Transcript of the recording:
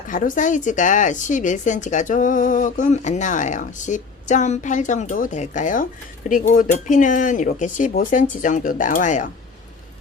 가로 사이즈가 11cm가 조금 안 나와요. 10.8 정도 될까요? 그리고 높이는 이렇게 15cm 정도 나와요.